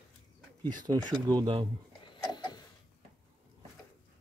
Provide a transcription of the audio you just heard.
Piston should go down.